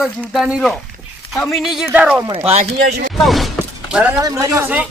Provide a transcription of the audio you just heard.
જીવતા નહીં રહો. તમે નહીં જીવતા રહો હમણે. પાછી જશું. તમે મરી.